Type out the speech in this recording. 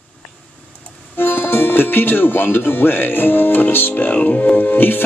Pepito wandered away for a spell. He